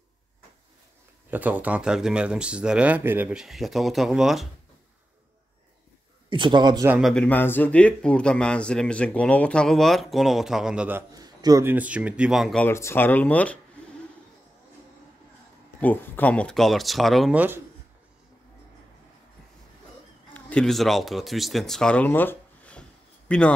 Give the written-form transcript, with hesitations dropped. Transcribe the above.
Yataq otağını təqdim edim sizlərə. Belə bir yataq otağı var. 3 otağa düzəlmə bir mənzildir. Burada mənzilimizin qonaq otağı var. Qonaq otağında da gördüyünüz kimi divan qalır, çıxarılmır. Bu komod qalır, çıxarılmır. Televizor altığı twistdən çıxarılmır. Bina.